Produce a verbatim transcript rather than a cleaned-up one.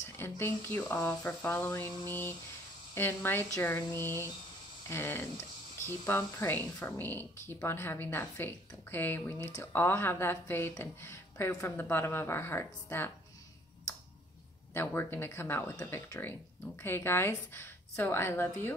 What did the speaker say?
And thank you all for following me in my journey, and keep on praying for me. Keep on having that faith, okay? We need to all have that faith and pray from the bottom of our hearts that that we're gonna come out with a victory. Okay, guys? So I love you.